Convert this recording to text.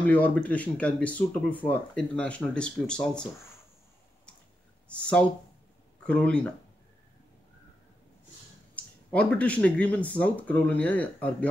Arbitration can be suitable for international disputes also. South Carolina. Arbitration agreements in South Carolina are